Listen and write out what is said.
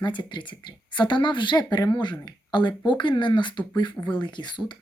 16:33. Сатана вже переможений, але поки не наступив великий суд.